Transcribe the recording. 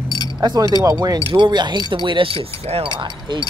That's the only thing about wearing jewelry. I hate the way that shit sound. I hate